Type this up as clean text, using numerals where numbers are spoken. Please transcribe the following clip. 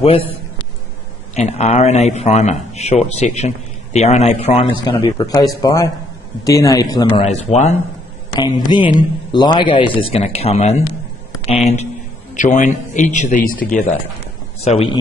With an RNA primer, short section. The RNA primer is going to be replaced by DNA polymerase 1, and then ligase is going to come in and join each of these together. So we